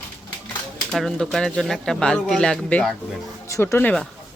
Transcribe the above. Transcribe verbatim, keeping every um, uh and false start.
কারণ দোকানের জন্য একটা বালতি লাগবে। লাগবে না। ছোট নেবা।